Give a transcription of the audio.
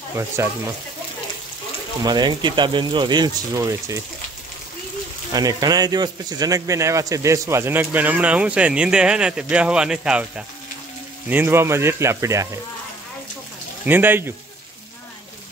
વરસાદમાં. અમારે અંકિતાબેન જો રીલ્સ જોવે છે. અને ઘણા દિવસ પછી જનકબેન આવ્યા છે બેસવા. જનકબેન હમણાં શું છે, નીંદે હે ને તે બેહવા નથી આવતા, નીંદવામાં જ એટલા પડ્યા છે. નીંદાઈ ગયું?